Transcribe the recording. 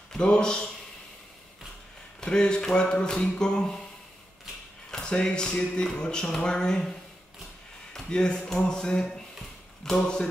2, 3, 4, 5, 6, 7, 8, 9, 10, 11, 12,